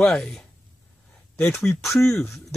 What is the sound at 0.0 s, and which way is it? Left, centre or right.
Speech, centre.